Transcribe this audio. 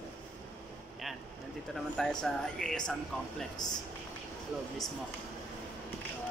Yan, nandito naman tayo sa Yaesu Complex. Loob mismo. So,